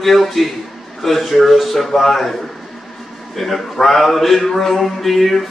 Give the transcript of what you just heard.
Guilty, 'cause you're a survivor. In a crowded room, do you